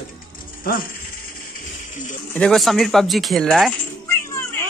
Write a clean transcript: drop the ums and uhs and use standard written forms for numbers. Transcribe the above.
हाँ। ये देखो समीर पबजी खेल रहा है।